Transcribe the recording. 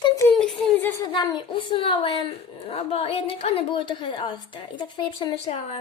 Ten filmik z tymi zasadami usunąłem, no bo jednak one były trochę ostre. I tak sobie przemyślałem.